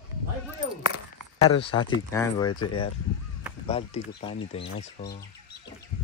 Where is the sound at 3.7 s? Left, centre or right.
Centre.